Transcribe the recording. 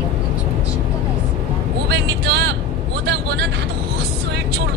500m 앞 오당보는 나도 헛설.